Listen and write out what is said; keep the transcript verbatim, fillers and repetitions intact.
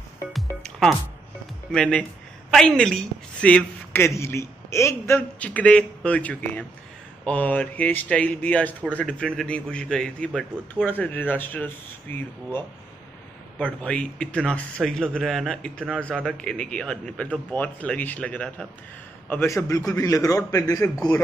हाँ, मैंने finally save कर ही ली, एकदम चिकने हो चुके हैं। और हेयर स्टाइल भी आज थोड़ा सा डिफरेंट करने की कोशिश करी थी, बट वो थोड़ा सा डिजास्टरस फील हुआ। बट भाई इतना सही लग रहा है ना, इतना ज़्यादा कहने की हद नहीं। पहले तो बहुत स्लगिश लग रहा था, अब ऐसा बिल्कुल भी नहीं लग रहा और पहले से गोरा।